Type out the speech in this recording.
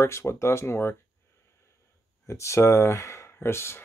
Works, what doesn't work. It's there's